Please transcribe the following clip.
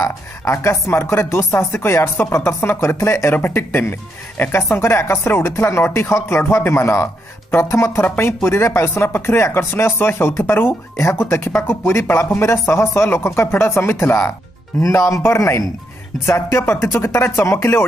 ଆକାଶ ମାର୍ଗରେ ଦୁଃସାହସିକ air show ପ୍ରଦର୍ଶନ କରିଥିଲେ ଏରୋବେଟିକ୍ ଟିମ୍। ଏକାସଙ୍ଗରେ ଆକାଶରେ ଉଡ଼ିଥିଲା 9ଟି ହକ୍ ଲଢୁଆ ବିମାନ। ପ୍ରଥମ ଥର ପାଇଁ ପୁରୀରେ ବାୟୁସେନା ପକ୍ଷରୁ ଆକର୍ଷଣୀୟ ଶୋ ହେଉଥିବାରୁ ଏହାକୁ ଦେଖିବାକୁ ପୁରୀ ବେଳାଭୂମିରେ ଶହ ଶହ ଲୋକଙ୍କ ଭିଡ଼ ଜମିଥିଲା। ନମ୍ବର 9, ଜାତୀୟ ପ୍ରତିଯୋଗିତାରେ ଚମକିଲେ।